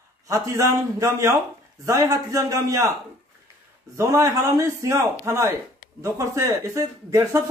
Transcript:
हाथिजान गामियाव, जाय हाथिजान गामिया जनाय हालामनि सिङाव थानाय दखरसे एसे देरसाब।